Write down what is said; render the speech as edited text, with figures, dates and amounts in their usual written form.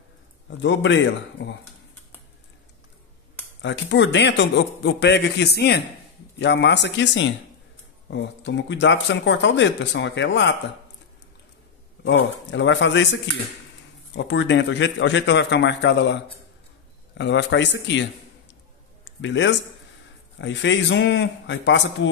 Eu dobrei ela, ó. Aqui por dentro eu pego aqui assim, e amasso aqui assim. Ó, toma cuidado pra você não cortar o dedo, pessoal, aqui é lata. Ó, ela vai fazer isso aqui. Ó, por dentro, o jeito que ela vai ficar marcada lá. Ela vai ficar isso aqui. Beleza? Aí fez um, aí passa pro